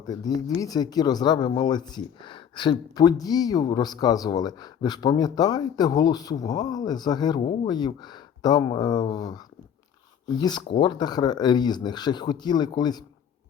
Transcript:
Дивіться, які розраби молодці. Ще й подію розказували. Ви ж пам'ятаєте, голосували за героїв там в діскордах різних, ще й хотіли колись.